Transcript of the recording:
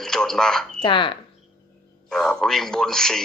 จดนะ จ้า วิ่งบน